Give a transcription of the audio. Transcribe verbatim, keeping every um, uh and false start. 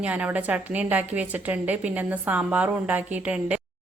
ഞാനവിടെ ചട്നി ഉണ്ടാക്കി വെച്ചിട്ടുണ്ട്. പിന്നെ ഇന്ന് സാമ്പാറും ഉണ്ടാക്കിയിട്ടുണ്ട്.